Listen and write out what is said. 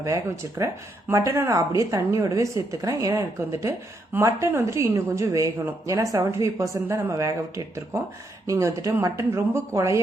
வேக வச்சிருக்கிறேன். மட்டனை நான் அப்படியே தண்ணியோடவே சேர்த்துக்கிறேன். ஏன்னா எனக்கு வந்துட்டு மட்டன் வந்துட்டு இன்னும் கொஞ்சம் வேகணும். ஏன்னா 75% தான் நம்ம வேக விட்டு எடுத்திருக்கோம். நீங்கள் வந்துட்டு மட்டன் ரொம்ப குழைய.